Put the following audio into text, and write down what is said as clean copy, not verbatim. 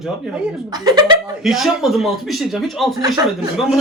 Cevap niye vermiyorsun? Hayır mı diyorum ama. Hiç yapmadım altı bir şey diyeceğim. Hiç altına işemedim mi? Ben bunu